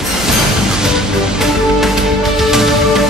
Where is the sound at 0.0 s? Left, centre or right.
Centre.